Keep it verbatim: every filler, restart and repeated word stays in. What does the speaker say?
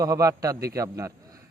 হবে আটটার দিকে আপনার।